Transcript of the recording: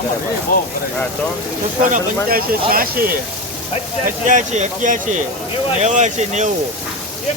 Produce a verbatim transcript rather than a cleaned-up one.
છસો ને પંચ્યાસી, છ્યાસી, અઠ્યાસી, અઠ્યાસી, નેવાસી, નેવું.